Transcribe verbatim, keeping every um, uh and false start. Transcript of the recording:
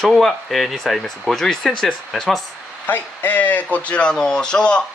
昭和、えー、にさいメスごじゅういっセンチです。お願いします。はい、えー、こちらの昭和。